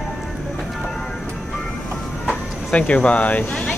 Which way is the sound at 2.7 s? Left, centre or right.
Left.